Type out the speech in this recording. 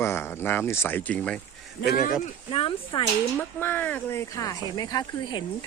ว่าน้ำนี่ใสจริงไหมเป็นไงครับ น้ำใสมาก ๆ เลยค่ะ เห็นไหมคะ คือเห็น